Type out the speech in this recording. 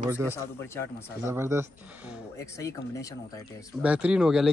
उसके साथ ऊपर चाट मसाला, ज़बरदस्त, तो एक सही कॉम्बिनेशन होता है टेस्ट, बेहतरीन हो गया।